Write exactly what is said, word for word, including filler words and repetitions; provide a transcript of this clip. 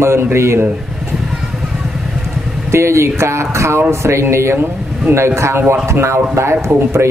ម៉ឺនរៀល ទាយិកាខោលស្រីនាង នៅខាងវត្តថ្នោតដែរ ភូមិព្រៃ។